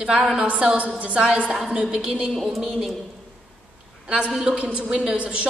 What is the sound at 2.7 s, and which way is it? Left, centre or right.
Speech, centre.